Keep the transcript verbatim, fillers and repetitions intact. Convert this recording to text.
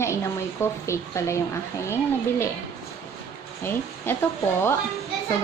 Inamoy ko, fake pala yung aking nabili. Okay? Ito po. So,